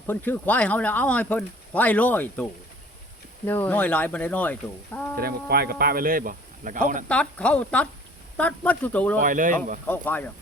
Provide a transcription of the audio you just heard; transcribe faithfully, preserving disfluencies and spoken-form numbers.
เพิ่นชื่อควายเฮาแล้วเอาให้เพิ่นควายร้อยตัว โดย น้อยหลายบ่ได้น้อยตัว แสดงว่าควายกับป้าไปเลยบ่แล้วก็ เขา เอานะ ก็ตัดเขาตัด ตัดมัดทุกตัวเลย ปล่อยเลยบ่ เขาควายน่ะ